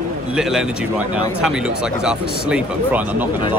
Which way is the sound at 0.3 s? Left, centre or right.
Centre.